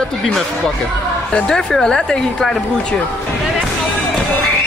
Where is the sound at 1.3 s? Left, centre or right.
Centre.